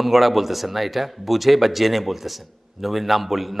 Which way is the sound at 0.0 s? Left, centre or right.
Centre.